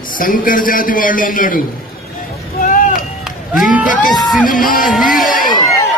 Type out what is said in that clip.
సంకర జాతి వాళ్ళు అన్నాడు. ఇంకొక సినిమా హీరో.